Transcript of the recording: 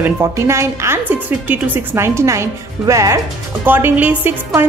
749 and 650 to 699 were accordingly 6.